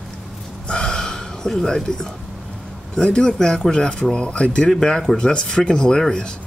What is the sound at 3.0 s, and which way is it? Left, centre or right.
Speech, centre.